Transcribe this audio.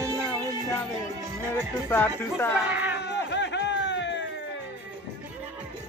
मेरे ठुसा ठुसा।